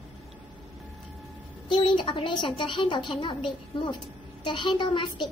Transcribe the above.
During the operation, the handle cannot be moved. The handle must be